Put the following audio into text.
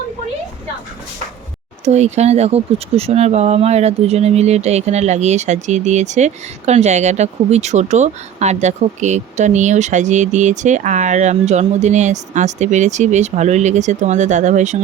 তো এখানে দেখো পুচকুসোনার বাবা মা এরা দুজনে মিলে এটা এখানে লাগিয়ে সাজিয়ে দিয়েছে, কারণ জায়গাটা খুবই ছোট। আর দেখো কেকটা নিয়েও সাজিয়ে দিয়েছে। আর আমি জন্মদিনে আসতে পেরেছি, বেশ ভালোই লেগেছে তোমাদের দাদাভাইয়ের সঙ্গে।